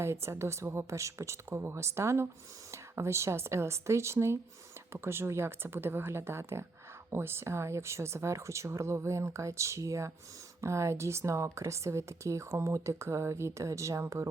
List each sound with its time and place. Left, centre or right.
0.0 s speech: right